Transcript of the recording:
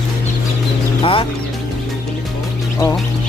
Ha? Oo.